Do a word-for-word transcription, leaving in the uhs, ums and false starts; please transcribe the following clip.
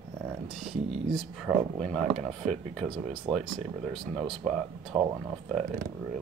And he's probably not gonna fit because of his lightsaber. There's no spot tall enough that it really